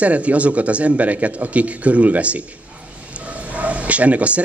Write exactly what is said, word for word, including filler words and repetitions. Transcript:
Szereti azokat az embereket, akik körülveszik. És ennek a